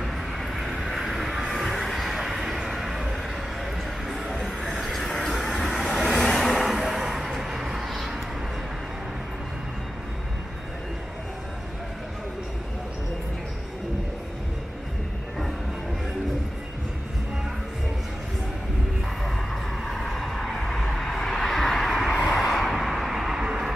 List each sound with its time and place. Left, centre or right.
0.4 s vehicle: centre
19.9 s a sound: centre
22.5 s vehicle: centre